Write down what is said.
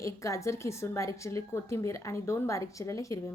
एक गाजर खिसून बारीक चिरलेली कोथिंबीर आणि 2 बारीक चिरलेले हिरवे.